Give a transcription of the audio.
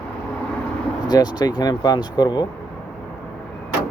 Just এইখানে punch করব।